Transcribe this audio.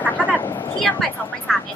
ถ้าแบบเที่ยงบ่าย 2บ่าย 3เนี่ย